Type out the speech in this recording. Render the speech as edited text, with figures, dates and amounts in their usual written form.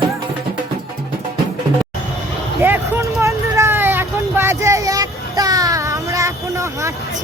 দেখুন বন্ধুরা, এখন বাজে 1টা, আমরা এখনো হাঁটছি।